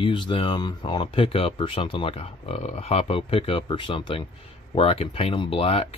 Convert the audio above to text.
Use them on a pickup or something, like a Hoppo pickup or something, where I can paint them black.